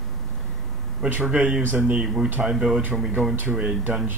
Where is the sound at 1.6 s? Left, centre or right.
Right.